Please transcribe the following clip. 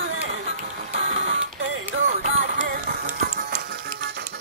It goes like this.